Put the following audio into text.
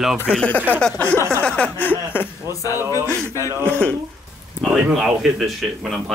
Love Village. What's up, village people? I'll hit this shit when I'm playing.